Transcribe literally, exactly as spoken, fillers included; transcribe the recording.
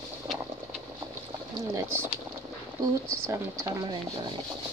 And let's put some tamarind on it.